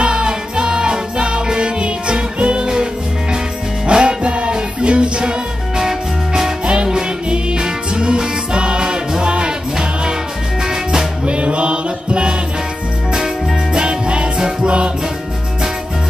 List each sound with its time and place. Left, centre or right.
0.0 s music: right
5.8 s music: centre
6.6 s music: right
10.6 s music: right
11.2 s mantra: right
13.7 s music: right